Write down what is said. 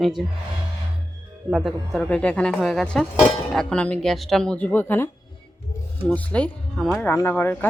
এই যে বাঁধাকপির তরকারিটা এখানে হয়ে গেছে। এখন আমি গ্যাসটা মুছবো, এখানে মুছলেই আমার রান্নাঘরের কাজ।